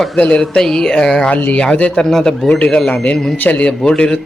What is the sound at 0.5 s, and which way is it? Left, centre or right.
Speech, centre.